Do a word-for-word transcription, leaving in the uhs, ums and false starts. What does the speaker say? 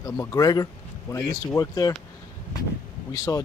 Uh, McGregor, when I used to work there, we saw.